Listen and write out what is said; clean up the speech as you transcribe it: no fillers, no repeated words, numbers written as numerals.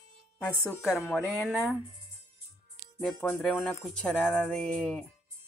Azúcar morena. Le pondré una cucharada de